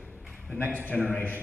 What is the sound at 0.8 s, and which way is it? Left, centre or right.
Speech, left.